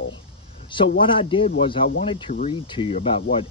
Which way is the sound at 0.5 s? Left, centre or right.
Left.